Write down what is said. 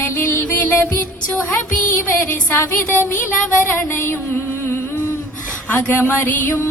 വിലപിച്ചു ഹബീബരെ സവിധമിലവരണയും അകമറിയും.